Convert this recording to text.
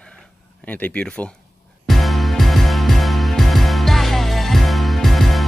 Ain't they beautiful?